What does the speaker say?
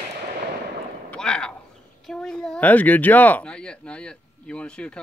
Wow. Can we look? That's a good job. Not yet, not yet. You want to shoot a couple?